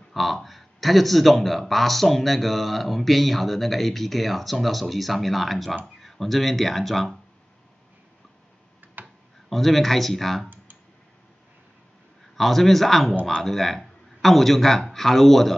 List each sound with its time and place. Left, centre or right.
0.1 s speech: centre
9.0 s speech: centre
12.4 s a man's voice: centre